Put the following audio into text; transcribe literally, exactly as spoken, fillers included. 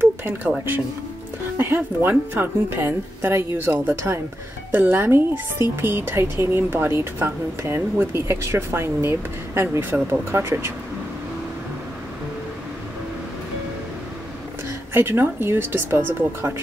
Pen collection. I have one fountain pen that I use all the time, the Lamy C P titanium bodied fountain pen with the extra fine nib and refillable cartridge. I do not use disposable cartridges.